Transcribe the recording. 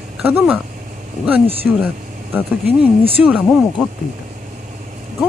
門真が西浦やった時に西浦桃子って言った。こ